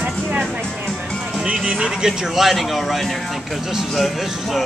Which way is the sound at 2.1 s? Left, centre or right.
Centre.